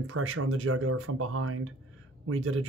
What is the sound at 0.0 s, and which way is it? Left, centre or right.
Speech, right.